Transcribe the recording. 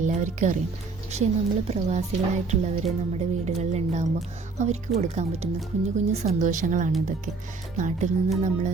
എല്ലാവർക്കും അറിയാം. പക്ഷേ നമ്മൾ പ്രവാസികളായിട്ടുള്ളവർ നമ്മുടെ വീടുകളിൽ ഉണ്ടാകുമ്പോൾ അവർക്ക് കൊടുക്കാൻ പറ്റുന്ന കുഞ്ഞു കുഞ്ഞു സന്തോഷങ്ങളാണ് ഇതൊക്കെ. നാട്ടിൽ നിന്ന് നമ്മൾ